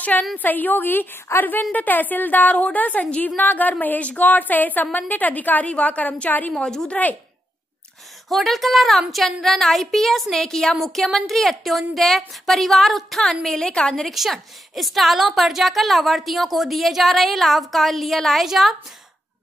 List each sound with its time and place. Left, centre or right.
0.4 s a woman's voice: left
6.6 s speech: centre
8.3 s a woman's voice: centre
13.9 s a woman's voice: centre